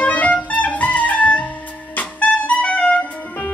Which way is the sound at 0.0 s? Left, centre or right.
Left.